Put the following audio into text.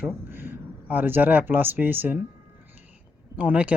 আর যারা A+ পেয়েছেন, অনেক।